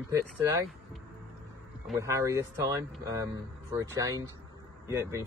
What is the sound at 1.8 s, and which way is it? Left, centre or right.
Speech, centre.